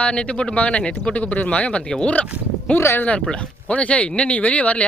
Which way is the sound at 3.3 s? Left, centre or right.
Left.